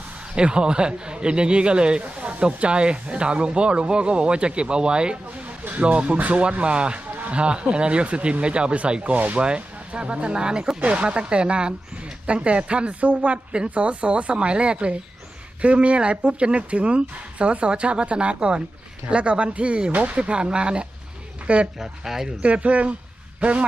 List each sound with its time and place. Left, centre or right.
0.3 s a man's voice: right
7.1 s a man's voice: right
21.8 s speech: centre
22.4 s a woman's voice: right